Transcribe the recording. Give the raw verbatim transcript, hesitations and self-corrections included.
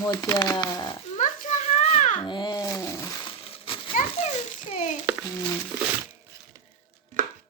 মজা। হ্যাঁ। হুম।